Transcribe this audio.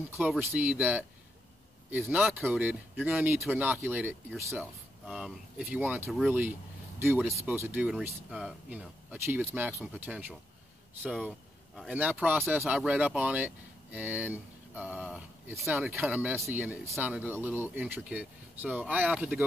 Clover seed that is not coated, you're going to need to inoculate it yourself if you want it to really do what it's supposed to do and achieve its maximum potential. So in that process, I read up on it, and it sounded kind of messy and it sounded a little intricate. So I opted to go